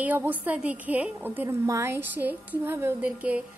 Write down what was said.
এই অবস্থায় দেখে ওদের মা এসে কিভাবে ওদেরকে